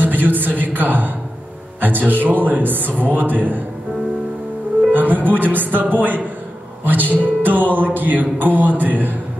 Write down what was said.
Бьются века, а тяжелые своды. А мы будем с тобой очень долгие годы.